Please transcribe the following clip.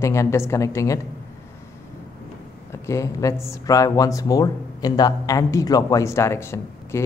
And disconnecting it. Okay, let's try once more in the anti-clockwise direction. Okay,